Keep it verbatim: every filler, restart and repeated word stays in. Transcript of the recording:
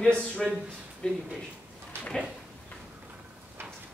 This red big equation. Okay?